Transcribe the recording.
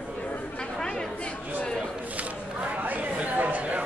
I'm trying to think.